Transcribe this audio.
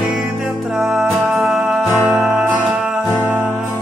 Entrar.